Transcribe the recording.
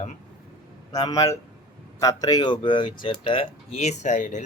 നമ്മൾ കത്രിക ഉപയോഗിച്ചിട്ട് ഈ സൈഡിൽ.